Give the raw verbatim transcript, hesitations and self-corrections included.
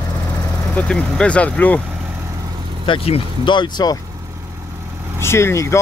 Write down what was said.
To tym bez AdBlue, takim Dojco, silnik.